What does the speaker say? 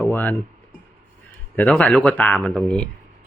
วัน เดี๋ยวต้องใส่ลูกตามันตรงนี้